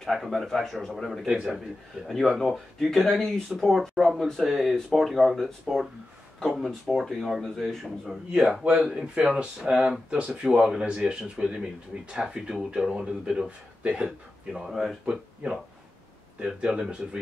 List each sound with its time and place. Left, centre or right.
0.0 s speech: centre
3.4 s speech: centre
8.4 s speech: centre
14.5 s speech: centre
15.4 s speech: right